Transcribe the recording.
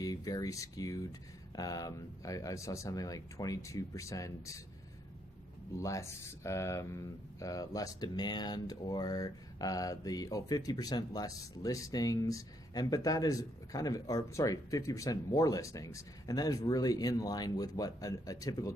Very skewed. I saw something like 22% less demand, or 50% less listings, but that is kind of, or sorry, 50% more listings, and that is really in line with what a typical